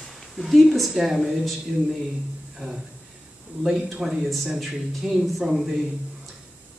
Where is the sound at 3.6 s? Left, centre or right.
Centre.